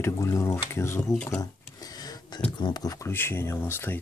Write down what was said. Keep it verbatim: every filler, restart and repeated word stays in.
Регулировки звука. Так, кнопка включения у нас стоит.